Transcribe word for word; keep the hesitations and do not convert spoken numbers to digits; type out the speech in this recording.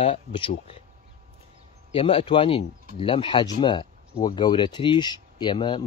بچووک. ئێمە ئەتوانین لەم حەجمە و گەورەتریش ئێمە.